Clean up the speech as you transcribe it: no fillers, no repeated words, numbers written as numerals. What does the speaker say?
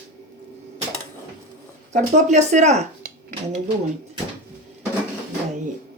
Картопля сира. Я не думайте. Я її.